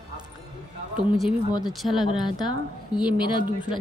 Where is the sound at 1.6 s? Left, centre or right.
Centre.